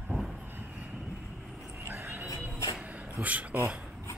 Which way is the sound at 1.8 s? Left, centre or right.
Right.